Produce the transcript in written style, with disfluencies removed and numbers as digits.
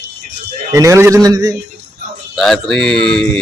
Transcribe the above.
ఎన్ని గంటలు జరిగిందండి ఇది? రాత్రి.